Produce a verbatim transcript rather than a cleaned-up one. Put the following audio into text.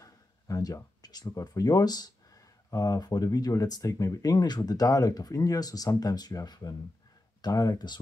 And yeah, just look out for yours. Uh, for the video, let's take maybe English with the dialect of India. So sometimes you have a dialect as